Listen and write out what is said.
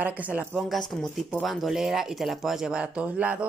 Para que se la pongas como tipo bandolera y te la puedas llevar a todos lados.